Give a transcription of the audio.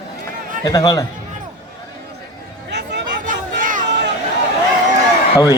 ಎತ್ತ ಹೊಳ. ಅವು.